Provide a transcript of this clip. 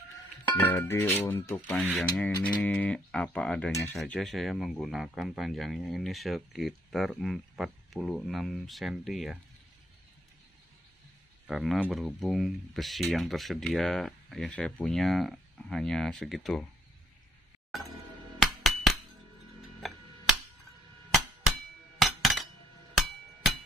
Jadi untuk panjangnya ini apa adanya saja, saya menggunakan panjangnya ini sekitar 46 cm ya. Karena berhubung besi yang tersedia yang saya punya hanya segitu.